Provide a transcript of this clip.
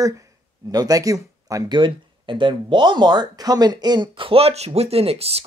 No thank you. I'm good. And then Walmart coming in clutch with an exclusive.